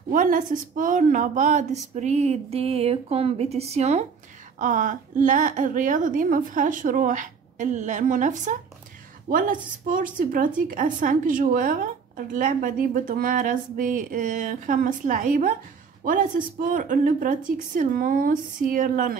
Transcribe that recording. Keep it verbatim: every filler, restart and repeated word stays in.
ولا ce sport n'a pas d'esprit de compétition، آه لا، الرياضة دي ما فيهاش روح المنافسة. ولا ce sport se pratique à cinq joueurs، اللعبة دي بتمارس بخمس لعيبة. ولا ce sport on le pratique seulement sur la.